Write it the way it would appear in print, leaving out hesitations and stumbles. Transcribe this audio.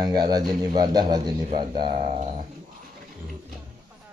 Nggak rajin ibadah, rajin ibadah.